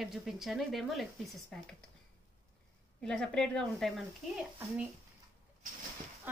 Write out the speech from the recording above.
చూపించాను. ఇదేమో leg pieces packet. ఇలా సపరేట్గా ఉంటాయి మనకి అన్నీ.